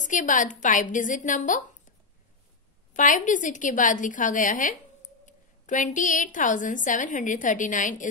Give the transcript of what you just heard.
उसके बाद 5 digit number, 5 digit के बाद लिखा गया है 28,739।